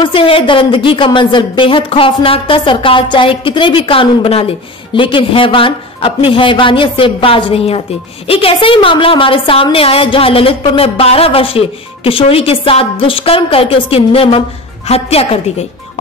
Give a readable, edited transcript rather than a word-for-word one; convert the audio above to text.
से है दरिंदगी का मंजर बेहद खौफनाक था। सरकार चाहे कितने भी कानून बना ले, लेकिन हैवान अपनी हैवानियत से बाज नहीं आते। एक ऐसा ही मामला हमारे सामने आया जहां ललितपुर में 12 वर्षीय किशोरी के साथ दुष्कर्म करके उसकी निर्मम हत्या कर दी गई।